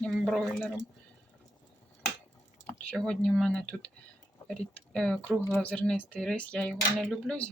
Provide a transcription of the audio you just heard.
Бройлером. Сьогодні в мене тут круглозернистий рис, я його не люблю.